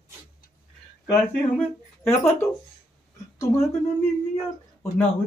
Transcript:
कैसे हमें है पतो, तुम्हारे बिना नींद नहीं आती और ना हो।